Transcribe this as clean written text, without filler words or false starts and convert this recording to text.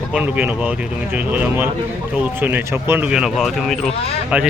56 રૂપિયાનો ભાવ થયો. તમે જોઈ શકો છો, આ માલ 1456 રૂપિયાનો ભાવ થયો મિત્રો. આજે.